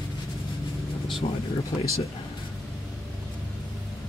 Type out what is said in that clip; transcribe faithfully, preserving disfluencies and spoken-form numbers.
I just wanted to replace it.